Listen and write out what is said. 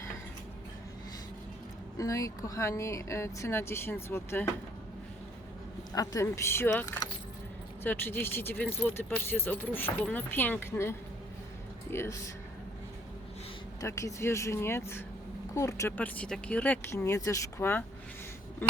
No i kochani, cena 10 zł. A ten psiak za 39 zł, patrzcie, z obróżką. No piękny jest. Taki zwierzyniec. Kurczę, patrzcie, taki rekin nie ze szkła.